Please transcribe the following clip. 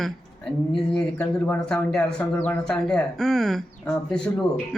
అన్ని కందులు పండుతా ఉండే, అలసందులు పండుతా ఉండే, పెసులు.